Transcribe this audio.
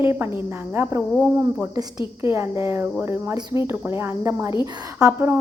பண்ணியிருந்தாங்க. அப்புறம் ஓமம் போட்டு ஸ்டிக்கு, அந்த ஒரு மாதிரி ஸ்வீட் இருக்கும் இல்லையா, அந்த மாதிரி. அப்புறம்.